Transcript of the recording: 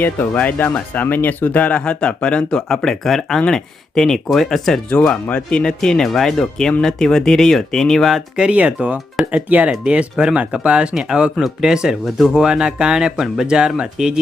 તો વાયદામાં સામાન્ય સુધારા હતા, પરંતુ આપણે ઘર આંગણે તેની કોઈ અસર જોવા મળતી નથી ને વાયદો કેમ નથી વધી રહ્યો તેની વાત કરીએ તો અત્યારે દેશભરમાં કપાસની આવકનું પ્રેશર વધુ હોવાના કારણે પણ બજારમાં તેજી.